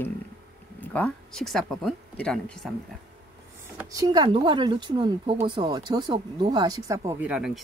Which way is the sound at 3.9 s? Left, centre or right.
Centre.